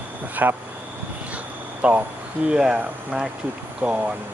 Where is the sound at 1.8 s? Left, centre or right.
Centre.